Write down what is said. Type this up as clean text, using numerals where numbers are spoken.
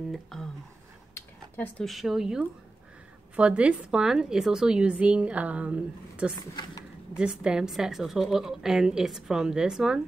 Just to show you, for this one, it's also using this stamp sets also, and it's from this one.